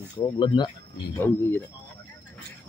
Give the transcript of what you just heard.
Của ông Linh đó, bự cái gì đó.